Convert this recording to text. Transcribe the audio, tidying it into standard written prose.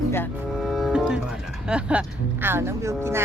จ้ะ อ้าวน้องบิวกิน